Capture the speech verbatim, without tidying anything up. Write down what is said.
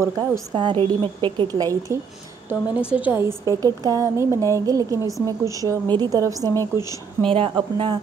का, उसका readymade packet लाई थी। तो मैंने सोचा इस पैकेट का नहीं बनाएंगे, लेकिन इसमें कुछ मेरी तरफ से मैं कुछ मेरा अपना।